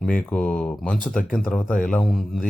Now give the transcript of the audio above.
మీకు మంచు తగ్గిన తర్వాత ఎలా ఉంది.